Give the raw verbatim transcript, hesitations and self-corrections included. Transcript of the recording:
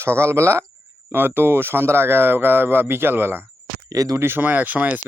সকালবেলা নয়তো সন্ধ্যার আগে আগে বা বিকালবেলা, এই দুটি সময় এক সময়।